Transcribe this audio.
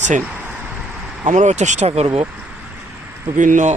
আমরাও চেষ্টা করব বিভিন্ন।